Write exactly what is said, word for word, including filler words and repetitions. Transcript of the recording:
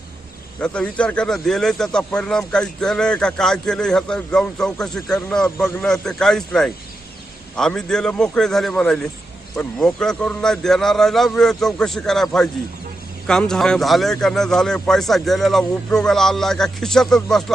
त्याचा विचार करणं, दिले त्याचा परिणाम काही केलंय का, काय केलंय ह्याचा जाऊन चौकशी करणं, बघणं, ते काहीच नाही. आम्ही दिलं मोकळे झाले म्हणाले, पण मोकळं करून नाही, देणाऱ्याला वेळ चौकशी करायला पाहिजे. काम झालं. झालंय का न झालंय, पैसा गेलेला उपयोगाला आलाय का खिशातच बसला.